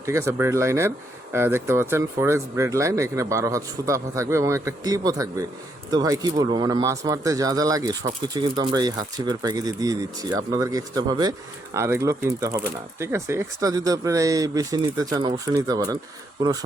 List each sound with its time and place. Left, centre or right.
0.0 s speech: centre